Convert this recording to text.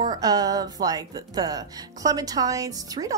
Of like the clementines, $3.